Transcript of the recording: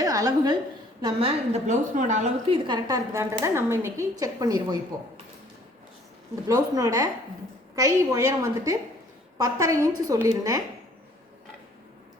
அளவுகள் நம்ம இந்த ப்ளவுஸ்னோட அளவுக்கு இது கரெக்டாக இருக்குதான்றதை நம்ம இன்றைக்கி செக் பண்ணிடுவோம். இப்போது இந்த ப்ளவுஸ்னோட கை உயரம் வந்துட்டு 10.5 இன்ச்சு சொல்லியிருந்தேன்.